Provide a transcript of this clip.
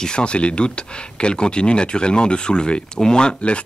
Réticences et les doutes qu'elle continue naturellement de soulever. Au moins, laisse.